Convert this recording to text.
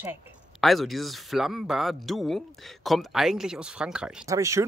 Check. Also dieses Flambadou kommt eigentlich aus Frankreich. Das habe ich schön